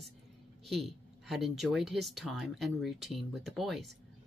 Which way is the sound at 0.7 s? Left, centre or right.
Centre.